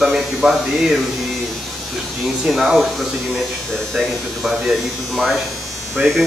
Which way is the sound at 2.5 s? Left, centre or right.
Centre.